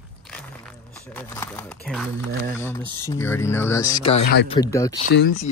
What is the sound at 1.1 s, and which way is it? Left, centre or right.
Speech, centre.